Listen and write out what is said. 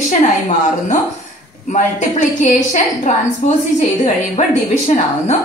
ആയി മാറുന്നു. Multiplication transpose ചെയ്ത് കഴിയുമ്പോൾ ഡിവിഷൻ ആവുന്നു.